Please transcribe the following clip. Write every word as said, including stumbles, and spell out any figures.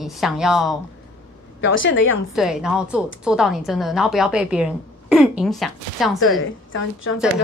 想要表现的样子。对，然后做做到你真的，然后不要被别人影响，这样是对，这样这样。最。